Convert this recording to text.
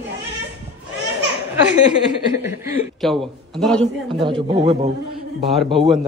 क्या हुआ? अंदर आ जाओ, अंदर आ जाओ, बहू है बहू, बाहर बहू अंदर।